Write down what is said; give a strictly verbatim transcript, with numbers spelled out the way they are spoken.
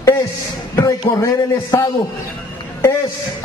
Es recorrer el estado, es